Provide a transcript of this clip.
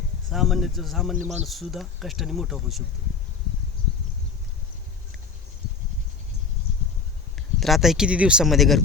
सामान्य सामान्य माणूससुद्धा कष्टाने मोठा होऊ शकतो. तर आता हे किती दिवसामध्ये घर?